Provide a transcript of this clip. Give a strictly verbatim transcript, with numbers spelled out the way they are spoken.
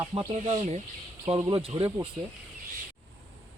তাপমাত্রার কারণে ফলগুলো ঝরে পড়ছে।